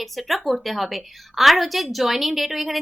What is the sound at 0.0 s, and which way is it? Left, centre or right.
Speech, centre.